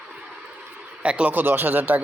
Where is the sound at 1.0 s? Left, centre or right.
Right.